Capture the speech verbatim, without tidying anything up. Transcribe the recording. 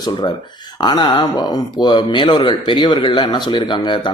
சொல்றாரு. ஆனா மேலோர்கள் பெரியவர்கள்லாம் என்ன சொல்லியிருக்காங்க?